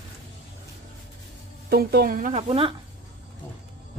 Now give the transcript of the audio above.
ตรงๆ นะคะปู่เนาะ